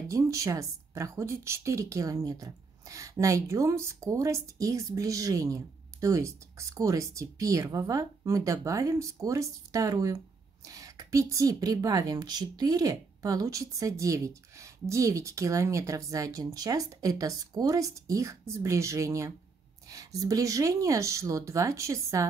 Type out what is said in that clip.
1 час проходит 4 километра. Найдем скорость их сближения. То есть к скорости первого мы добавим скорость вторую. К 5 прибавим 4, получится 9. 9 километров за 1 час – это скорость их сближения. Сближение шло 2 часа.